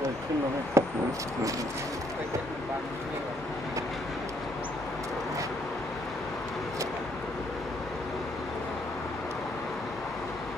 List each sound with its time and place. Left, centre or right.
0.8 s speech: right